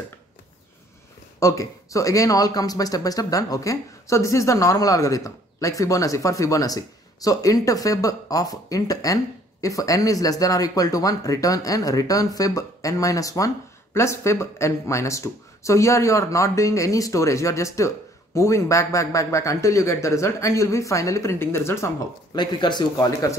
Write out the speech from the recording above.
Okay, so again all comes by step by step, done. Okay, so this is the normal algorithm like Fibonacci, for Fibonacci. So int fib of int n, if n is less than or equal to 1, return n, return fib n minus 1 plus fib n minus 2. So here you are not doing any storage, you are just moving back, back, back, back until you get the result, and you'll be finally printing the result somehow, like recursive call.